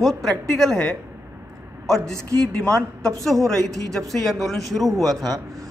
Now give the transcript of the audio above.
बहुत प्रैक्टिकल है और जिसकी डिमांड तब से हो रही थी जब से ये आंदोलन शुरू हुआ था।